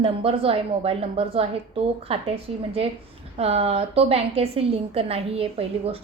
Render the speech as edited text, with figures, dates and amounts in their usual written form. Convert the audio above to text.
Number जो आहे, mobile number जो आहे तो खात्याशी म्हणजे तो बँकेशी लिंक नाही आहे पहिली गोष्ट.